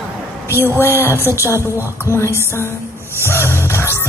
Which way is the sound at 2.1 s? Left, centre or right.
Left.